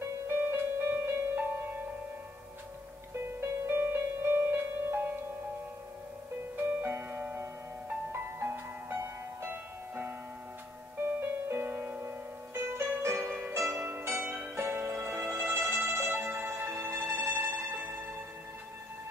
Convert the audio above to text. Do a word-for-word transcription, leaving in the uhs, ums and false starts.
(no speech)